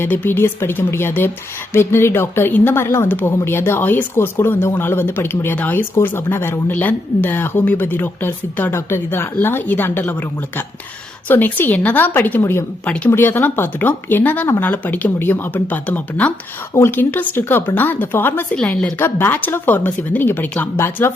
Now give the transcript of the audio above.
BDS படிக்க முடியாது, veterinary doctor இந்த மாதிரிலாம் வந்து போக முடியாது. ஆயுஷ் கோர்ஸ் கூட வந்து உங்களால் வந்து படிக்க முடியாது. ஆயுஷ் கோர்ஸ் அப்படின்னா வேற ஒன்றும் இல்லை, இந்த homeopathy doctor, Siddha doctor இதெல்லாம் இது அண்டரில் வரும் உங்களுக்கு. ஸோ நெக்ஸ்ட் என்னதான் படிக்க முடியும், படிக்க முடியாதெல்லாம் பார்த்துட்டோம். என்னதான் நம்மளால படிக்க முடியும் அப்படின்னு பார்த்தோம் அப்படின்னா, உங்களுக்கு இன்ட்ரெஸ்ட் இருக்கு அப்படின்னா இந்த ஃபார்மசி லைன்ல இருக்க பேச்சுலர் ஃபார்மசி வந்து நீங்க படிக்கலாம். பேச்சுலர்.